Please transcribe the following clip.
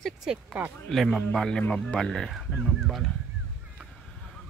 Cek-cekan. Lima bal, lima bal, lima bal.